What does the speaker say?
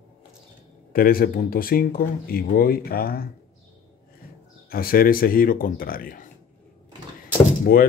13.5 y voy a hacer ese giro contrario. Vuelvo.